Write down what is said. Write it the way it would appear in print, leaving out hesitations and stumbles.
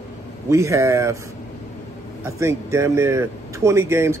We have, I think, damn near 20 games.